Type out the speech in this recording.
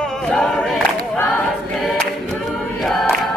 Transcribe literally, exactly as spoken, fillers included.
Glory, hallelujah.